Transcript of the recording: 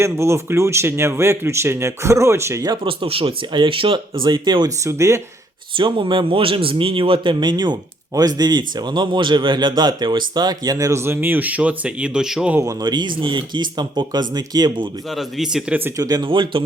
Було включення, виключення. Коротше, я просто в шоці. А якщо зайти от сюди, в цьому ми можемо змінювати меню. Ось дивіться, воно може виглядати ось так. Я не розумію, що це і до чого воно. Різні якісь там показники будуть. Зараз 231 вольт, тому.